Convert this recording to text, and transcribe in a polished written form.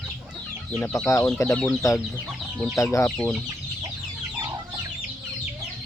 Ginapakaon kada buntag, buntag hapon.